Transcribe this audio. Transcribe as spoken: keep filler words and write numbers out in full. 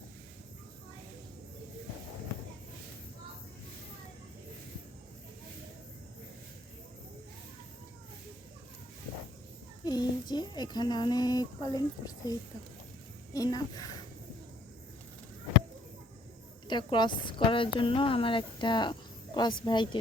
এই যে এখানে অনেক পালং পড়ছে, এই তো ইনাফ। এটা ক্রস করার জন্য আমার একটা ক্রস ভ্যারাইটি।